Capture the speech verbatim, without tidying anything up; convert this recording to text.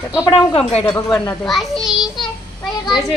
કપડાં હું કામ કાઢ્યા ભગવાનના તે? પછી પછી.